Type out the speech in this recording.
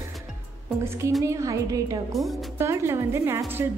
உங்கள் ஸ்கின்னையும் ஹைட்ரேட் ஆக்கும். கர்டில் வந்து நேச்சுரல்.